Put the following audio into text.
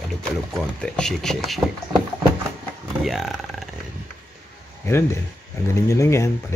Alog-alog konti. Shake, shake, shake. Yan. Ganun din. Tanggalin nyo lang yan.